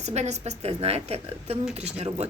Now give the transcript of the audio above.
Себе не спасти, знаєте, це внутрішня робота.